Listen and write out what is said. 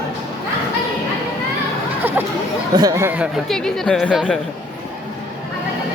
Kaya.